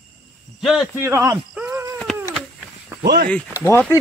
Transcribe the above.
जय श्री राम। ओए, बहुत ही।